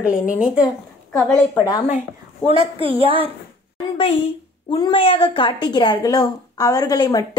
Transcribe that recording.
நினைத்து கவலைப்படாமல் உனக்கு யார் அன்பை உண்மையாக காட்டுகிறார்களோ அவர்களை மட்டும்.